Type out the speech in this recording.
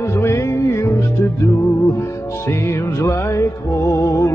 We used to do seems like old.